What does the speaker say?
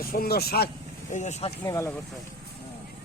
সুন্দর শাক, এই যে শাক নিয়ে ভালো করছে।